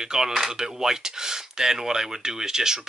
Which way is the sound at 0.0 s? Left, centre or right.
Centre.